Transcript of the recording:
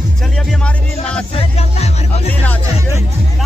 चलिए अभी हमारी भी नाचेगी, हम भी नाचेंगे।